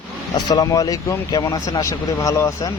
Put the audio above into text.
আসসালামু আলাইকুম, কেমন আছেন? আশা করি ভালো আছেন।